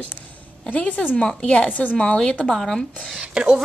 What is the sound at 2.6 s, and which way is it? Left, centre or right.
Speech, centre.